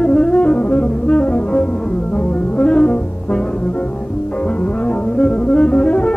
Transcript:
(no speech)